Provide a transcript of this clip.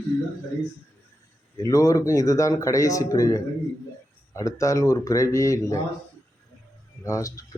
எல்லோருக்கும் இதுதான் கடைசி பிறவி. அடுத்தால் ஒரு பிறவியே இல்லை. லாஸ்ட்.